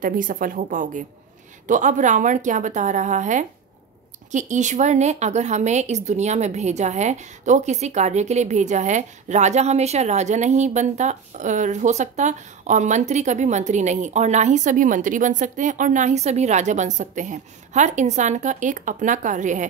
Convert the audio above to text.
तभी सफल हो पाओगे। तो अब रावण क्या बता रहा है कि ईश्वर ने अगर हमें इस दुनिया में भेजा है तो वो किसी कार्य के लिए भेजा है। राजा हमेशा राजा नहीं बनता हो सकता और मंत्री कभी मंत्री नहीं, और ना ही सभी मंत्री बन सकते हैं और ना ही सभी राजा बन सकते हैं। हर इंसान का एक अपना कार्य है।